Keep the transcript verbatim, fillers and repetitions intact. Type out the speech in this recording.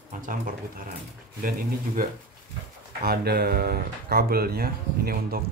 Macam perputaran. Dan ini juga ada kabelnya, ini untuk.